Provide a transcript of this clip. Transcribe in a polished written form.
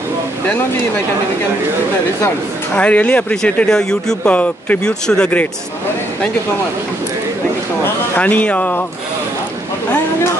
Then only, like, I mean, you can see the results. I really appreciated your YouTube tributes to the greats. Thank you so much. Thank you so much. आणि.